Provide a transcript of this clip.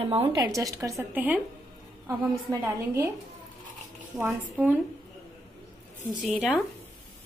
Amount adjust कर सकते हैं। अब हम इसमें डालेंगे 1 स्पून जीरा।